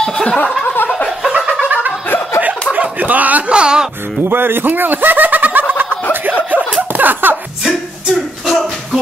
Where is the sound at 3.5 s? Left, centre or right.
Centre.